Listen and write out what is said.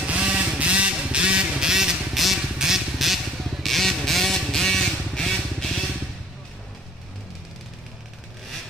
(no speech)